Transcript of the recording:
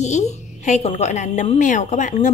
Hay còn gọi là nấm mèo, các bạn ngâm.